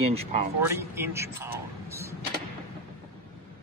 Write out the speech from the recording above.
Inch pounds. 40 inch pounds.